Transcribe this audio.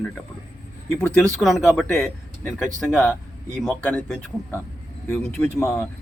ఉండేటప్పుడు. ఇప్పుడు తెలుసుకున్నాను కాబట్టి నేను ఖచ్చితంగా ఈ మొక్క అనేది పెంచుకుంటున్నాను. ఇంచుమించు మా